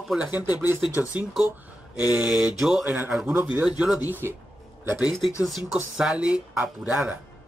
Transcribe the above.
Por la gente de PlayStation 5. Yo en algunos videos yo lo dije. La PlayStation 5 sale apurada.